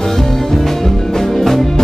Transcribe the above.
(no speech)